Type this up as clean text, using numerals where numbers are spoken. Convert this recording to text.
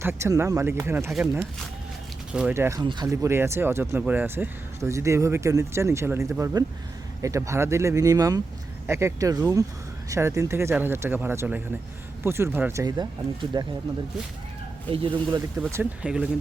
থাকছেন না, মালিক এখানে থাকেন না, তো এটা এখন খালি পড়ে আছে, অযত্নে পড়ে আছে। তো যদি এভাবে কেউ নিতে চান ইনশাল্লাহ নিতে পারবেন। এটা ভাড়া দিলে মিনিমাম এক একটা রুম 3,500 থেকে 4,000 টাকা ভাড়া চলে এখানে, প্রচুর ভাড়ার চাহিদা। আমি একটু দেখাই আপনাদেরকে, এই যে রুমগুলো দেখতে পাচ্ছেন এগুলো কিন্তু।